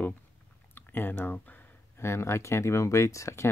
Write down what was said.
And I can't even wait.